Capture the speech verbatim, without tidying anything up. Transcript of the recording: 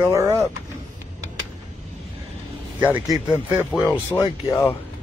Fill her up. Got to keep them fifth wheels slick, y'all.